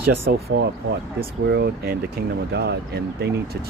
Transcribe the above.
Just so far apart, this world and the kingdom of God, and they need to